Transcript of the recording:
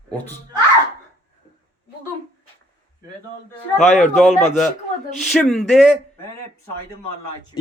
30. Buldum. Süre doldu. Hayır, Ben dolmadı. çıkmadım. Şimdi Ben hep saydım vallahi.